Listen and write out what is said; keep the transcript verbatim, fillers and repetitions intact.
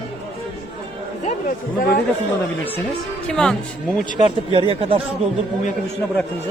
Güzel bir Bunu böyle de kullanabilirsiniz. Kim almış? Mumu çıkartıp yarıya kadar su doldurup mumu yakıp üstüne bıraktığınızda.